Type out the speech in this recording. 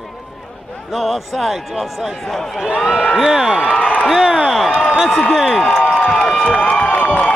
No, offsides, offsides, offsides. Yeah, that's a game.